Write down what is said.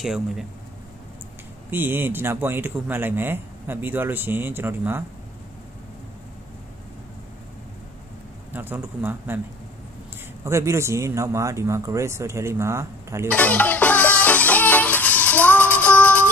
ချဲအောင်မယ်ဗျ။ပြီးရင်ဒီနာ point လေးတစ်ခုမှတ်လိုက်မယ်။မှတ်ပြီးသွားလို့ရှိရင်ကျွန်တော်ဒီမှာနောက်ဆုံးတစ်ခုမှမှတ်မယ်။ Okay ပြီးလို့ရှိရင်နောက်မှာဒီမှာ grid ဆွဲထည့်လေးမှာဒါလေးကို